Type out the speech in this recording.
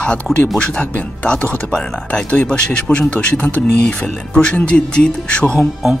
হাত গুটিয়ে বসে থাকবেন তা তো হতে পারে না। তাই তো এবার শেষ পর্যন্ত সিদ্ধান্ত নিয়েই ফেললেন। প্রসেনজিৎ, জিৎ, সোহম,